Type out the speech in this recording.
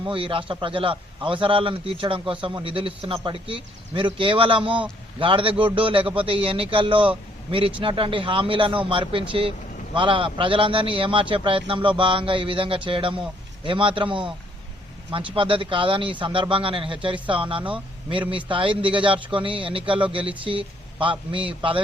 ఈ రాష్ట్ర ప్రజల అవసరాలను తీర్చడం కోసము నిధులు ఇస్తున్నప్పటికీ మీరు కేవలము గాడిదగుడ్డు లేకపోతే ఈ ఎన్నికల్లో మీరు ఇచ్చినటువంటి హామీలను మరిపించి వాళ్ళ ప్రజలందరినీ ఏమార్చే ప్రయత్నంలో భాగంగా ఈ విధంగా చేయడము ఏమాత్రము మంచి పద్ధతి కాదని ఈ సందర్భంగా నేను హెచ్చరిస్తా ఉన్నాను. మీరు మీ స్థాయిని దిగజార్చుకొని ఎన్నికల్లో గెలిచి మీ పదవి.